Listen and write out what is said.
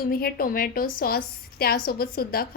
तुम्ही हे tomato sauce त्यासोबतसुद्धा.